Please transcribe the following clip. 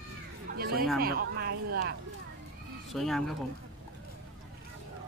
อย่าเลยแสงออกมาเรือ สวยงามครับผม